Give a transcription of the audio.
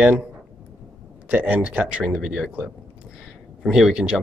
Again to end capturing the video clip. From here we can jump